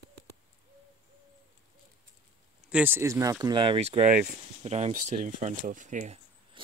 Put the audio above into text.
This is Malcolm Lowry's grave that I'm stood in front of here.